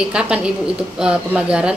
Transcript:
Kapan Ibu itu pemagaran?